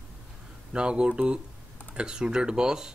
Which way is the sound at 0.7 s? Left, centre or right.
Centre.